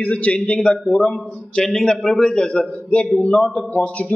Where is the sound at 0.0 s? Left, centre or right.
Left.